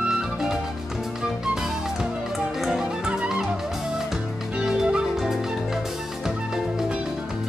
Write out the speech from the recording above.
(no speech)